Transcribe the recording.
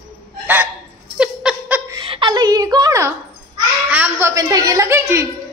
ଆଲୋ, ଇଏ କଣ ଆମ୍ବ ପେନ୍ଥା କିଏ ଲଗେଇଛି?